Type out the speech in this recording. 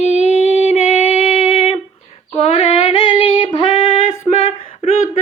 ನೀನೇ. ಕೊರಳಲಿ ಭಸ್ಮ.